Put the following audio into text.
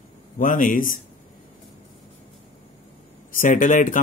One is satellite.